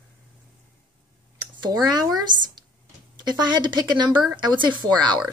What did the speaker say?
4 hours? If I had to pick a number, I would say 4 hours.